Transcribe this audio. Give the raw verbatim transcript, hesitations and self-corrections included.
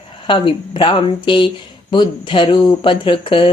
विभ्रान्त्यै बुद्धरूपधृक्।